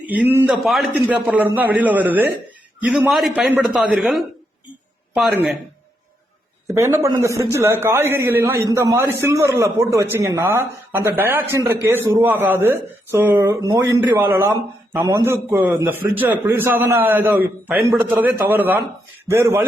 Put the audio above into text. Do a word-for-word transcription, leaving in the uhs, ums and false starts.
இந்த பாலித்தீன் பேப்பர்ல இருந்தா வெளியில வருது. இது மாதிரி பயன்படுத்தாதீர்கள். பாருங்க, இப்ப என்ன பண்ணுங்க, ஃப்ரிட்ஜ்ல காய்கறிகள் எல்லாம் இந்த மாதிரி சில்வர்ல போட்டு வச்சீங்கன்னா அந்த டயாக்சின்ற கேஸ் உருவாகாது. சோ நோயின்றி வாழலாம். நம்ம வந்து கு- இந்த ஃப்ரிட்ஜை, குளிர்சாதன இதை பயன்படுத்துறதே தவறுதான். வேறு வழி.